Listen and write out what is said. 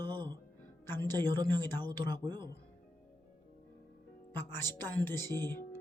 남자 여러 명이 나오더라고요. 막 아쉽다는 듯이.